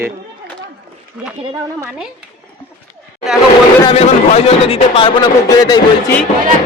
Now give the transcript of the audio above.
ফেলে দাও না মানে। দেখো বন্ধুরা, আমি এখন ভয়েস হয়তো দিতে পারবো না খুব জোরে, তাই বলছি।